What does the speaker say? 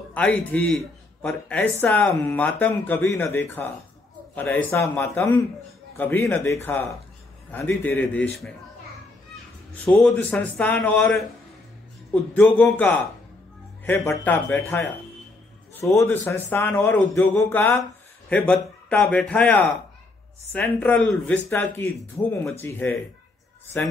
आई थी, पर ऐसा मातम कभी न देखा, पर ऐसा मातम कभी न देखा गांधी तेरे देश में। शोध संस्थान और उद्योगों का है भट्टा बैठाया, शोध संस्थान और उद्योगों का है भट्टा बैठाया, सेंट्रल विस्टा की धूम मची है।